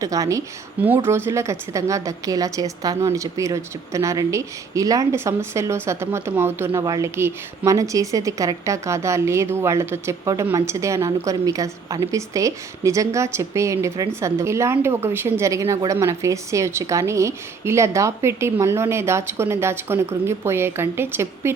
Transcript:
కానీ 3 రోజుల్లో ఖచ్చితంగా దక్కేలా చేస్తాను అని చెప్పి ఈరోజు చెప్తున్నారండి. ఇలాంటి సమస్యల్లో సతమతం అవుతున్న వాళ్ళకి మనం చేసేది కరెక్టా కాదా, లేదు వాళ్ళతో చెప్పడం మంచిదే అని అనుకొని మీకు అనిపిస్తే నిజంగా చెప్పేయండి ఫ్రెండ్స్. ఇలాంటి ఒక విషయం జరిగినా కూడా మనం ఫేస్ చేయొచ్చు. కానీ ఇలా దాపెట్టి మనలోనే దాచుకొని దాచుకొని కృంగిపోయే కంటే చెప్పి.